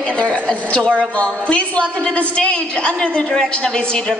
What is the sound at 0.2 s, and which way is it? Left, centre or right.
A woman's voice, left.